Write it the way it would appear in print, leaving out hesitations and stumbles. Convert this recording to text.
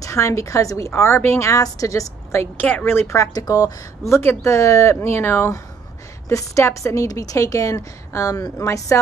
Time because we are being asked to just like get really practical, look at the, you know, the steps that need to be taken.